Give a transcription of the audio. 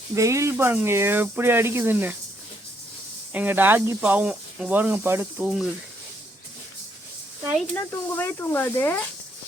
வெயில் பாருங்க எப்படி அடிக்குதுன்னு. எங்க டாகி பாவம், இங்க பாருங்க படுத்து தூங்குது. நைட்லாம் தூங்கவே தூங்காது.